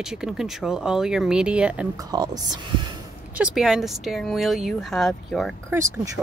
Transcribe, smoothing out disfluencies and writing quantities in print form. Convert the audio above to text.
You can control all your media and calls. Just behind the steering wheel, you have your cruise control.